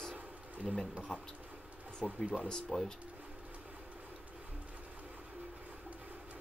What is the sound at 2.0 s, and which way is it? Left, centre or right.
Speech, centre.